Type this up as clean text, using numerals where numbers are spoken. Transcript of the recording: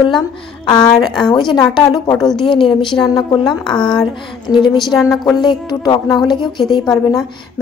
করলাম। আর ওই যে নাটা আলু পটল দিয়ে নিরামিষ রান্না করলাম। আর নিরামিষ রান্না করলে একটু টক না হলে কেউ খেতেই পারবে না।